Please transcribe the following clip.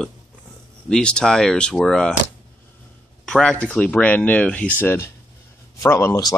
These tires were practically brand new. He said front one looks